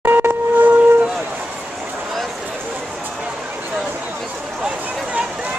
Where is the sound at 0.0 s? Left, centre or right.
Right.